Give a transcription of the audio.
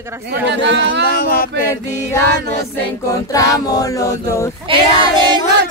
Porque andábamos perdida, nos encontramos los dos. Era de noche.